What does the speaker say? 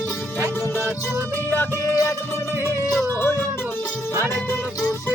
একজনা ছবি আঁকে এক মনে ও মন, আর একজন বসে।